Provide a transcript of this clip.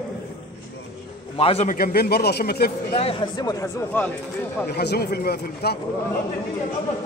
وعايزه من الجنبين برضه عشان ما تلف. لا يحزموا، تحزموا خالص، يحزموا خالص. يحزموا في البتاع.